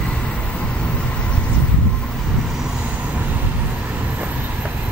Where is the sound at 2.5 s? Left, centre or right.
Centre.